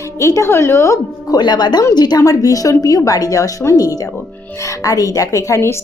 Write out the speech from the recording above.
এটা হলো খোলা বাদাম, যেটা আমার ভীষণ প্রিয়, বাড়ি যাওয়ার সময় নিয়ে যাব। আর এই দেখো এখানে।